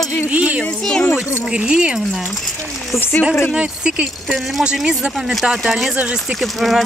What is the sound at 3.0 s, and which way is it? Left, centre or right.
Speech, left.